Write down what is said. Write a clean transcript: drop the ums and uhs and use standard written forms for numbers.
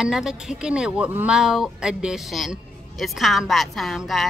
Another Kicking It With Mo edition. It's combat time, guys.